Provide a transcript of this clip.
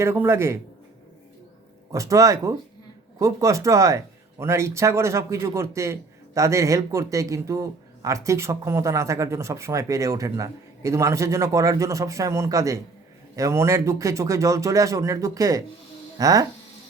এরকম লাগে? কষ্ট হয়, খুব খুব কষ্ট হয়। ওনার ইচ্ছা করে সব কিছু করতে, তাদের হেল্প করতে, কিন্তু আর্থিক সক্ষমতা না থাকার জন্য সবসময় পেরে ওঠেন না। কিন্তু মানুষের জন্য করার জন্য সবসময় মন কাঁদে এবং মনের দুঃখে চোখে জল চলে আসে অন্যের দুঃখে। হ্যাঁ।